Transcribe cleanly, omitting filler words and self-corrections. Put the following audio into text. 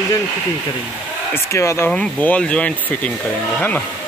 Fitting करेंगे। इसके बाद अब हम ball joint fitting करेंगे, है ना।